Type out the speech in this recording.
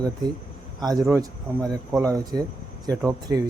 આજ રોજ અમારે કોલ આવ્યો છે જે ટોપ 3.